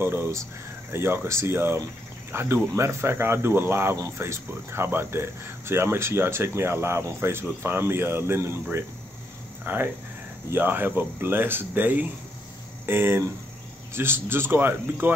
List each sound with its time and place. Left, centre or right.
0.0 s speech: right
9.7 s speech: right